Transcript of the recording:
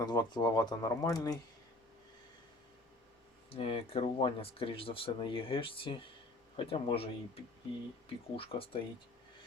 На 2 кВт нормальний. Керування, скоріш за все, на ЄГшці. Хоча може і пікушка стоїть.